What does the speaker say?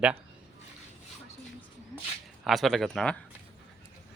హాస్పిటల్కి వెళ్తున్నావా?